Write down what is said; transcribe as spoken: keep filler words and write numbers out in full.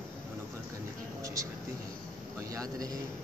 मुनव्वर करने की कोशिश करते हैं। और याद रहे।